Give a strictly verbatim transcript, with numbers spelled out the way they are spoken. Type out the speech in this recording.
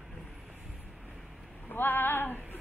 와.